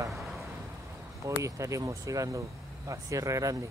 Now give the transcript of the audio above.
Hoy estaremos llegando a Sierra Grande.